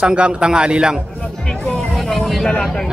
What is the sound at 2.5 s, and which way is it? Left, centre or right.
Speech, centre.